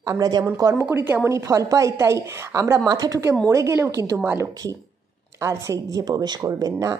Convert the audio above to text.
আমরা যেমন কর্ম করি তেমনই ফল পাই, তাই আমরা মাথা ঠুকে মরে গেলেও কিন্তু মা লক্ষ্মী আর সেই গৃহে প্রবেশ করবেন না।